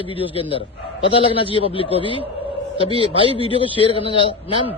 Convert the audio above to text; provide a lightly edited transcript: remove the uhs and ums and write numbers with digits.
Videos के अंदर, पता लगना चाहिए पब्लिक को भी। तभी भाई वीडियो को शेयर करना चाहिए। मैम।